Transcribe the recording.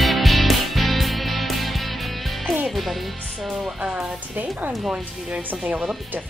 Hey everybody, so today I'm going to be doing something a little bit different.